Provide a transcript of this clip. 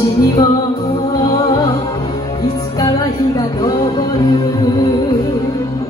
にもいつかは日が昇る。